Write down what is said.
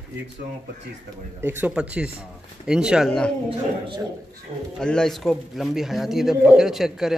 125 तक होएगा। 125 इंशाअल्लाह। अल्लाह इसको लंबी हयाती दे। बकरे चेक करें।